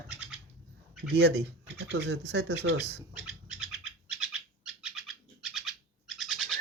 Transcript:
দিয়া দিই, এত যেহেতু চাইতেছস।